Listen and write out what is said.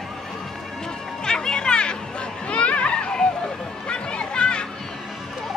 Kamera. Kamera.